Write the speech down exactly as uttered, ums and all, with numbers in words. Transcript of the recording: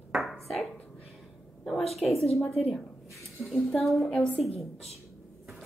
Certo? Então, acho que é isso de material. Então, é o seguinte.